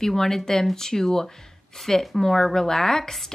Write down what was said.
If you wanted them to fit more relaxed.